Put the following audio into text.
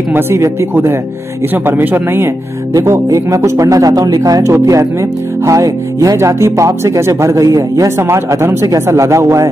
मसीह व्यक्ति खुद है, इसमें परमेश्वर नहीं है। देखो एक मैं कुछ पढ़ना चाहता हूँ, लिखा है चौथी आयत में, हाय यह जाति पाप से कैसे भर गई है, यह समाज अधर्म से कैसा लदा हुआ है।